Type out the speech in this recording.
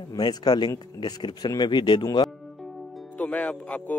मैं इसका link description में भी दे दूंगा। तो मैं अब आपको